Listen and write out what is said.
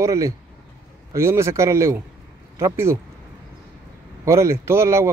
Órale. Ayúdame a sacar a Leo. Rápido. Órale, toda el agua.